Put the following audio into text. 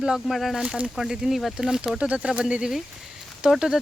Blog ಮಾಡೋಣ ಅಂತ ಅಂದ್ಕೊಂಡಿದ್ದೀನಿ. ಇವತ್ತು ನಮ್ಮ ತೋಟದ ಹತ್ರ ಬಂದಿದ್ದೀವಿ. ತೋಟದ.